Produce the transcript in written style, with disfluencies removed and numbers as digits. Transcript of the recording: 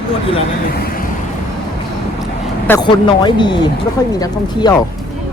นวดอยู่แล้วนั่นเลย แต่คนน้อยดีไม่ค่อยมีนักท่องเที่ยว